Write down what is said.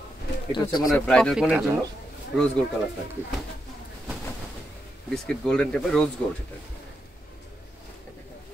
এটা হচ্ছে মানে ব্রাইডাল কোনের জন্য রোজ গোল্ড কালারটা আর কি, বিস্কিট গোল্ডেন টাইপের রোজ গোল্ড এটা।